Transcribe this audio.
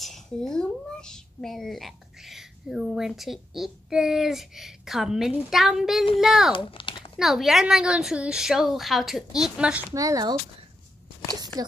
Two marshmallows. Who want to eat this? Comment down below. No, we are not going to show how to eat marshmallow. Just look.